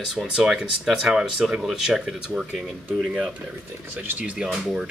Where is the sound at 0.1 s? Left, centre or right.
Centre.